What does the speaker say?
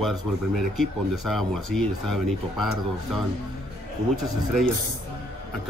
Cuadras con el primer equipo, donde estaba Moacir, estaba Benito Pardo, estaban muchas estrellas.